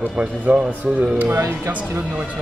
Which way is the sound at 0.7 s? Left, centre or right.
Right.